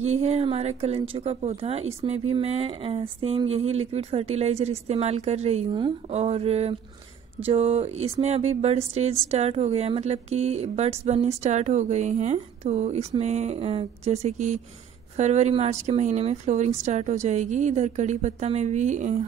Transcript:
ये है हमारा कलंचो का पौधा। इसमें भी मैं सेम यही लिक्विड फर्टिलाइज़र इस्तेमाल कर रही हूँ। और जो इसमें अभी बड स्टेज स्टार्ट हो गया है, मतलब कि बड्स बनने स्टार्ट हो गए हैं। तो इसमें जैसे कि फरवरी मार्च के महीने में फ्लावरिंग स्टार्ट हो जाएगी। इधर कड़ी पत्ता में भी